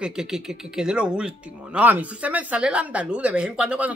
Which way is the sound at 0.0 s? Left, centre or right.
Centre.